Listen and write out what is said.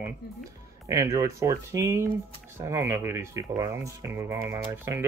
Android 14. I don't know who these people are. I'm just gonna move on with my life. Son.